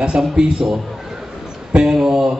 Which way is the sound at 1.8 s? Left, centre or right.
Centre.